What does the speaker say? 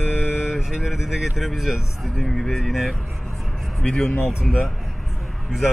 Şeyleri dile getirebileceğiz. Dediğim gibi yine videonun altında güzel.